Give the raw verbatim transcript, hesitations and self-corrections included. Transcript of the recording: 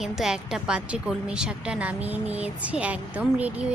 কিন্তু একটা পাত্রে কলমি শাকটা নামিয়ে নিয়েছি, একদম রেডি।